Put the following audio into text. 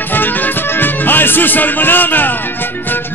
Hai sus, armãnamea!